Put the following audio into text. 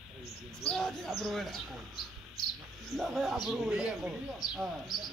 غادي يعبروا ويلحقوا. لا غيعبروا ويلحقوا.